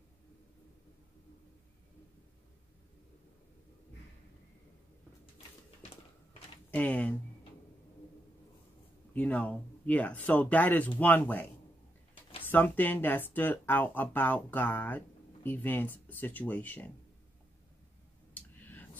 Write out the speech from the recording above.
And, you know, yeah. So that is one way. Something that stood out about God, events, situation.